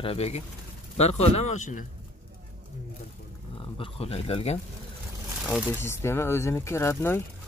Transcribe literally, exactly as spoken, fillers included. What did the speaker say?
Пробег i. Bir qo'l mashina. Bir qo'l haydalgan. Audio sistema o'ziniki, родной.